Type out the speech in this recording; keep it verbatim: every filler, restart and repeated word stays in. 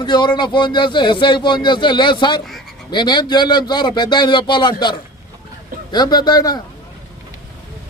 ఎవరైనా ఫోన్ చేస్తే, SI phone చేస్తే, లేదు సార్, మేమేం చేయలేం సార్, పెద్ద ఆయన చెప్పాలంటారు. ఏం పెద్ద ఆయన?